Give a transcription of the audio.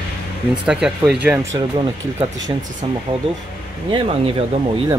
Więc tak jak powiedziałem, przerobionych kilka tysięcy samochodów. Nie ma nie wiadomo ile.